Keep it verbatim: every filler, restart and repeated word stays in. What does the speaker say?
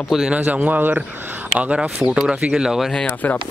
आपको देना चाहूँगा, अगर अगर आप फोटोग्राफी के लवर हैं या फिर आप।